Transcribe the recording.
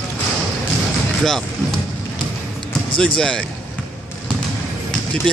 Jump. Zigzag. Keep your